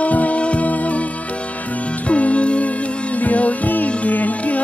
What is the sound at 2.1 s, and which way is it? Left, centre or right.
Music, left.